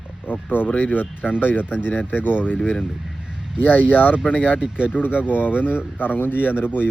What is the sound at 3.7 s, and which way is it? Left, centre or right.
Speech, left.